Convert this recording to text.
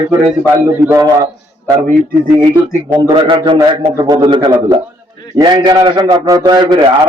করে যে বাল্য বিবাহ, তারপর ইভটিজিং, এইগুলো ঠিক বন্ধ রাখার জন্য একমাত্র পথ হলো খেলাধুলা। ইয়াং জেনারেশন আপনারা দয়া করে আর।